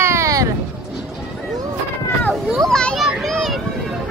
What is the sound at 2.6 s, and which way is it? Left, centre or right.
Children playing, centre.